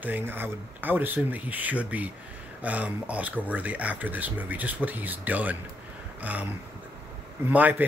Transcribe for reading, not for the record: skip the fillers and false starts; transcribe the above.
Thing. I would assume that he should be Oscar worthy after this movie, just what he's done. My